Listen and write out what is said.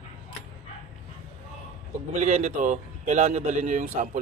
Pag bumili kayo nito, kailangan nyo dalhin nyo yung sample.